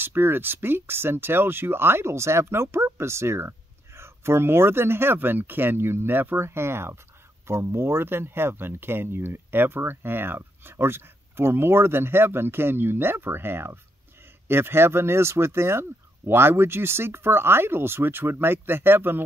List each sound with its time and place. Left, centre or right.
0.0 s speech: right